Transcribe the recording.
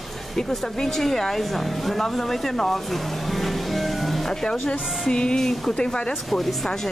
E custa R$ 20, ó, R$19,99. Até o G5, tem várias cores, tá, gente?